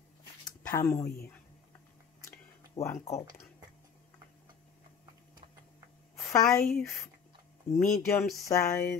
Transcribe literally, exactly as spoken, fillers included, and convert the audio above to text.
Palm oil, one cup. Five medium size.